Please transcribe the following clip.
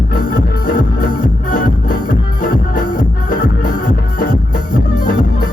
(no speech)